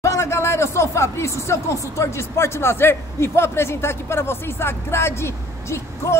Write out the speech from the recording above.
Fala galera, eu sou o Fabrício, seu consultor de esporte e lazer, e vou apresentar aqui para vocês a grade de